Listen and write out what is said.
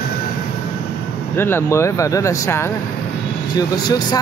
Rất là mới và rất là sáng, chưa có xước sát.